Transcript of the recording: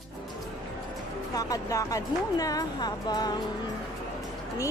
Lakad-lakad muna habang.